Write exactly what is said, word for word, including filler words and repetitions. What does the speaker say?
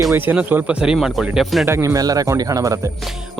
K Y ಸಿಯನ್ನು ಸ್ವಲ್ಪ ಸರಿ ಮಾಡ್ಕೊಳ್ಳಿ. ಡೆಫಿನೆಟಾಗಿ ನಿಮ್ಮೆಲ್ಲರ ಅಕೌಂಟಿಗೆ ಹಣ ಬರುತ್ತೆ.